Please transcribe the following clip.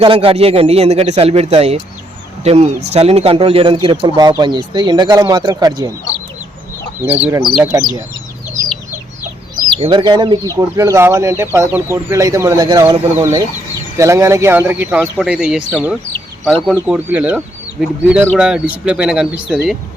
కాలం cut చేయకండి, ఎందుకంటే చలి పెడతాయి. చలిని కంట్రోల్ చేయడానికి రెప్పలు బాగా పనిచేస్తాయి. ఎండాకాలం మాత్రం కట్ చేయండి. ఇంకా చూడండి, ఇలా కట్ చేయాలి. ఎవరికైనా మీకు ఈ కోడిపిల్లలు కావాలి అంటే 11 కోడిపిల్లలు అయితే మన దగ్గర అవైలబుల్గా ఉన్నాయి. తెలంగాణకి ఆంధ్రకి ట్రాన్స్పోర్ట్ అయితే చేస్తాము. 11 కోడిపిల్లలు. వీటి బ్రీడర్ కూడా డిస్ప్లే పైన కనిపిస్తుంది.